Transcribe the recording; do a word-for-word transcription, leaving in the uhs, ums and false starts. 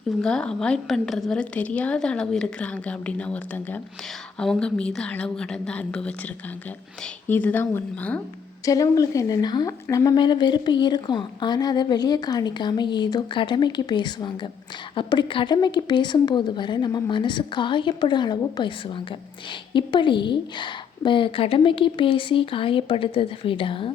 இவங்க அவாய்ட் பண்ணுறது வரை தெரியாத அளவு இருக்கிறாங்க அப்படின்னா ஒருத்தங்க அவங்க மீது அளவு கடந்த அன்பு வச்சுருக்காங்க. இதுதான் உண்மை. சிலவங்களுக்கு என்னென்னா நம்ம மேலே வெறுப்பு இருக்கும், ஆனால் அதை வெளியே காணிக்காமல் ஏதோ கடமைக்கு பேசுவாங்க. அப்படி கடமைக்கு பேசும்போது வர நம்ம மனசு காயப்படும் அளவு பேசுவாங்க. இப்படி கடமைக்கு பேசி காயப்படுத்துறதை விட.